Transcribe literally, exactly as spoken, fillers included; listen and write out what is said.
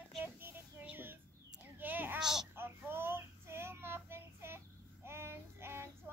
fifty degrees and get out a bowl, two muffin tins, and